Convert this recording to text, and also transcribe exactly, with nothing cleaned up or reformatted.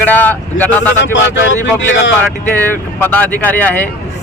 गटाताटाची माणसं रिपब्लिकन पार्टीचे पदाधिकारी आहे.